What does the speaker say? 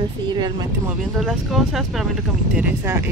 Así realmente moviendo las cosas, pero a mí lo que me interesa